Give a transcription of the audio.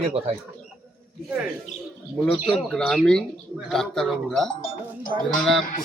কোথায়? মূলত গ্রামীণ ডাক্তারবাবুরা যেনারা।